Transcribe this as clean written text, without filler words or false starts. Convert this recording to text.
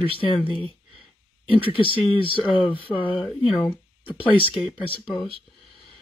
Understand the intricacies of, you know, the playscape, I suppose.